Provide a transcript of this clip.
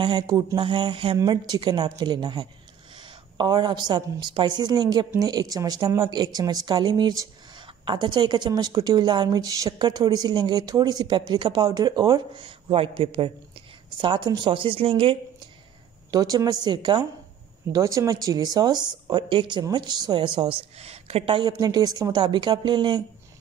है, कूटना है, hammered chicken आपने लेना है। और आप सब स्पाइसेस लेंगे अपने, 1 चम्मच नमक, 1 चम्मच काली मिर्च, आधा चाय का चम्मच कुटी हुई लाल मिर्च, शक्कर थोड़ी सी लेंगे, थोड़ी सी पेपरिका पाउडर और वाइट पेपर। साथ हम सॉसेस लेंगे, 2 चम्मच सिरका, 2 चम्मच चिली सॉस और 1 चम्मच सोया सॉस। खटाई अपने टेस्ट के मुताबिक आप ले लें।